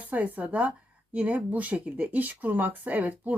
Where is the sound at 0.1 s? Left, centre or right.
Right.